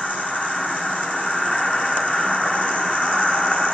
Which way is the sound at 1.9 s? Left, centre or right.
Left.